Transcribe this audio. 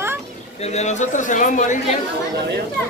El de nosotros se va a morir ya.